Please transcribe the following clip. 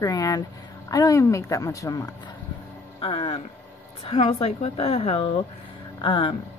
Grand. I don't even make that much a month. So I was like, what the hell?